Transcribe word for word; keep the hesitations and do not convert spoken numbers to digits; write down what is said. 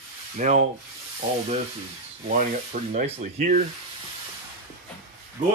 Now all this is lining up pretty nicely here. Go.